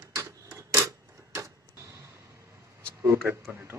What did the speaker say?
Screw tight பண்ணிட்டோம்.